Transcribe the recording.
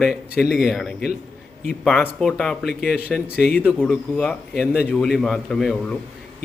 ചെല്ലുകയാണെങ്കിൽ ഈ passport application ചെയ്ത് കൊടുക്കുക എന്ന ജോലി മാത്രമേ ഉള്ളൂ.